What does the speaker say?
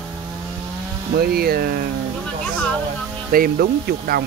Mới tìm đúng chuột đồng.